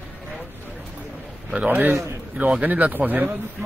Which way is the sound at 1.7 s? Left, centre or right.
Right.